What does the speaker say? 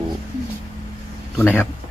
ตัวไหนครับ